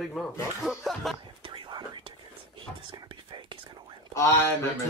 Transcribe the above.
Big mouth, huh? I have 3 lottery tickets. Heath is gonna be fake. He's gonna win. I remember.